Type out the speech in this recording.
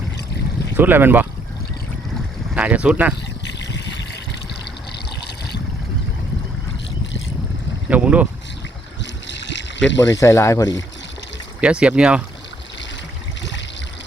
สุดแล้วแมันบ่ น่าจะสุดนะ เดี๋ยวผมดู เบ็ดบ่ได้ใส่หลายพอดี เดี๋ยวเสียบเหนียว